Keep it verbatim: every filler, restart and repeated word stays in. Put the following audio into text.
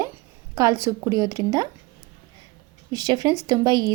ಕಾಲು soup ಕುಡಿಯೋದ್ರಿಂದ. ಇಷ್ಟೇ friends, ತುಂಬ.